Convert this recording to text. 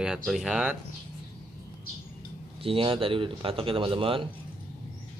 Lihat-lihat. Kuncinya tadi udah dipatok ya teman-teman.